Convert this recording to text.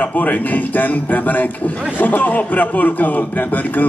Praporek. Vidíš ten praporek? U toho praporku.